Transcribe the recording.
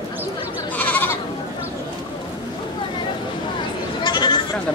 Amafaranga.